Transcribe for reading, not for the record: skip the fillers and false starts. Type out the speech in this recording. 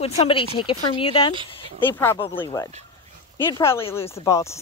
Would somebody take it from you then? They probably would. You'd probably lose the ball to